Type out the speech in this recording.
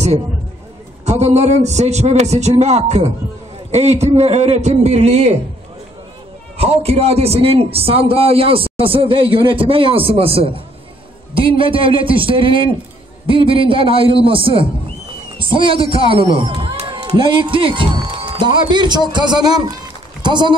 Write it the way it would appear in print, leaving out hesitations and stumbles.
Kadınların seçme ve seçilme hakkı, eğitim ve öğretim birliği, halk iradesinin sandığa yansıması ve yönetime yansıması, din ve devlet işlerinin birbirinden ayrılması, soyadı kanunu, laiklik, daha birçok kazanım.